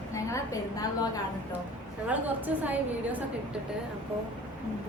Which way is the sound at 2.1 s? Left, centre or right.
Centre.